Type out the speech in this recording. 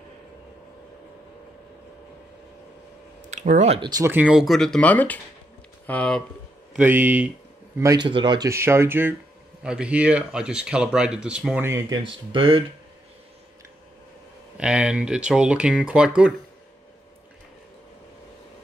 All right, it's looking all good at the moment. The meter that I just showed you over here, I just calibrated this morning against Bird, and it's all looking quite good.